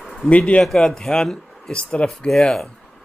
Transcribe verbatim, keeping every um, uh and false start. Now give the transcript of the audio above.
Media का ध्यान इस तरफ गया।